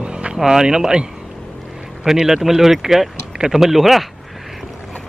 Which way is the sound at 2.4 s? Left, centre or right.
Centre.